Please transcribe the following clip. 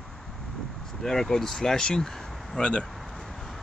So the error code is flashing right there.